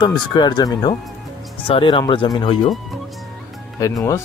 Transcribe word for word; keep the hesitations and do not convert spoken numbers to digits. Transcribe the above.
एकदम स्क्वायर जमिन हो, साह्रै राम्रो जमिन हो यो। हेर्नुहोस्।